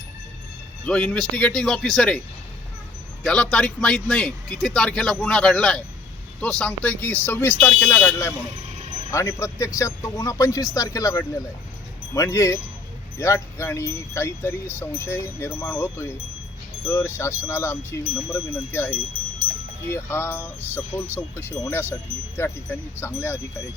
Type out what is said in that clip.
जो investigating officer आहे त्याला तारीख माहीत नाही किती तारखेला गुन्हा घडला आहे. तो सांगतोय की 26 तारखेला घडला आहे म्हणून आणि प्रत्यक्षात तो गुन्हा 25 तारखेला घडलेला आहे. म्हणजे या ठिकाणी काहीतरी संशय निर्माण होतोय. तर शासनाला आमची नम्र विनंती आहे की हा सखोल चौकशी होण्यासाठी त्या ठिकाणी चांगल्या अधिकाऱ्याची.